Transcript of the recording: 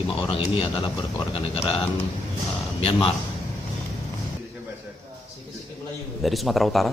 Lima orang ini adalah berkewarganegaraan Myanmar. Dari Sumatera Utara,